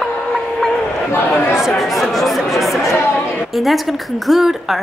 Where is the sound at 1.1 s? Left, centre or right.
Left.